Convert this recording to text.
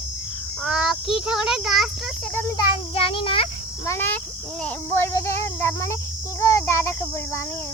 কি ঠাকুরের গাছ তো সেটা আমি জানি না, মানে বলবে যে মানে কি করে দাদাকে বলবো আমি।